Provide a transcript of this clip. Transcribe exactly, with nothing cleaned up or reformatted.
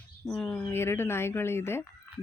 ಎರಡು ನಾಯಿಗಳಿದೆ.